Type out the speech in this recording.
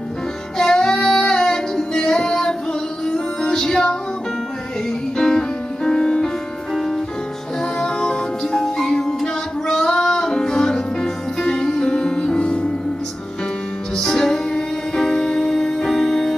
And never lose your way? How do you not run out of new things to say?